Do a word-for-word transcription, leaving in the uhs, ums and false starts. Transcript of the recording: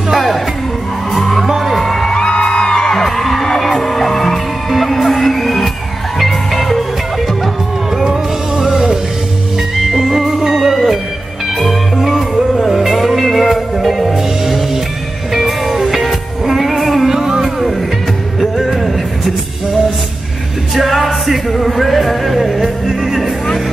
Hey, money. Ooh, ooh, ooh, ooh, yeah, just pass the jar cigarette.